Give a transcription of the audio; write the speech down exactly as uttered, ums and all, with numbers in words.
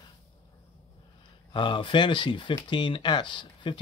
Uh, Fantasy fifteen S, fifteen.